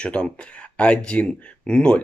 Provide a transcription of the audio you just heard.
Счетом 1-0.